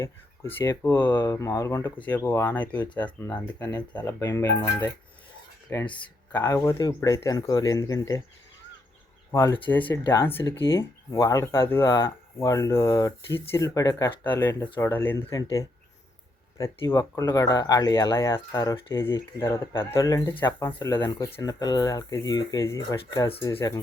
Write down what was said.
కొద్దిసేపు మామూలుగా ఉంటే కొద్దిసేపు వాన అయితే వచ్చేస్తుంది. అందుకని చాలా భయం భయంగా ఉంది ఫ్రెండ్స్. కాకపోతే ఇప్పుడైతే అనుకోవాలి, ఎందుకంటే వాళ్ళు చేసే డాన్సులకి వాళ్ళు కాదు, వాళ్ళు టీచర్లు పడే కష్టాలు ఏంటో చూడాలి. ఎందుకంటే ప్రతి ఒక్కళ్ళు కూడా వాళ్ళు ఎలా వేస్తారో స్టేజ్ ఎక్కిన తర్వాత, పెద్దోళ్ళు అంటే చెప్పవసరం లేదనుకో, చిన్నపిల్లలు LKG, UKG, first class, second.